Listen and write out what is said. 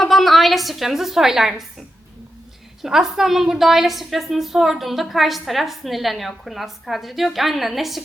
Bana aile şifremizi söyler misin? Şimdi Aslı Hanım burada aile şifresini sorduğunda karşı taraf sinirleniyor Kurnaz Kadri. Diyor ki anne ne şifresi?